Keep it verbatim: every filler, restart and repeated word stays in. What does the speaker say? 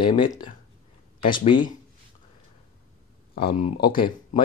Name it S B. Um, okay.